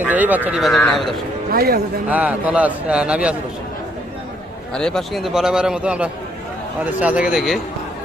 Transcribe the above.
কিন্তু এই বাচ্চাটি বেচা কেনা হবে দর্শক। হ্যাঁ, তলা আছে, হ্যাঁ, নাভি আছে দর্শক। আর এই পাশে কিন্তু বরাবরের মতো আমরা আমাদের চাচাকে দেখি।